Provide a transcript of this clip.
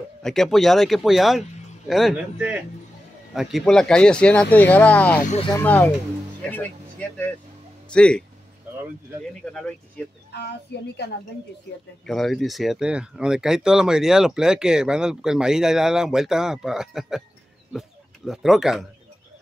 Hay que apoyar, hay que apoyar. Excelente. Aquí por la calle 100 antes de llegar a, ¿cómo se llama? 100 y 27 es. Sí. Canal 27. 100 y canal 27. Ah, 100 y canal 27. Canal 27, donde casi toda la mayoría de los plebes que van al maíz ahí dan la vuelta para las trocas.